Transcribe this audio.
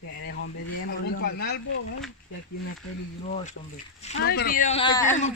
Ustedes, hombre, Un panal, vos, ¿eh? Que aquí no es peligroso, hombre. Ay, no, pero es que no.